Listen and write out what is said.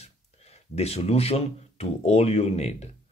The solution to all your need.